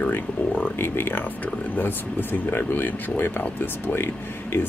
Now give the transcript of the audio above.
Or aiming after. And that's the thing that I really enjoy about this blade, is